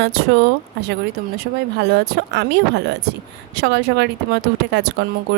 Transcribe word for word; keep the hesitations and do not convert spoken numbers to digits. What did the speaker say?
আছো? আশা করি তোমরা সবাই ভালো আছো, আমিও ভালো আছি। সকাল সকাল রীতিমতো উঠে কাজকর্ম করে।